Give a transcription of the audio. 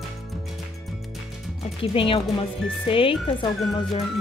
Aqui vem algumas receitas, algumas